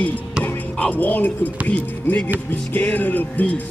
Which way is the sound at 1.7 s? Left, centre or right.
Left.